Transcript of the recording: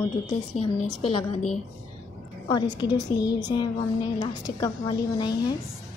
मौजूद थे, इसलिए हमने इस पर लगा दिए। और इसकी जो स्लीव्स हैं वो हमने इलास्टिक कफ वाली बनाई हैं।